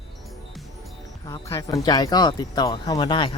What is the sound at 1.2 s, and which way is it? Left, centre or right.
Speech, centre.